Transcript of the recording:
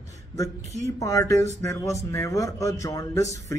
The key part is there was never a jaundice-free